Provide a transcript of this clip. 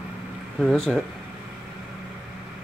Who is it?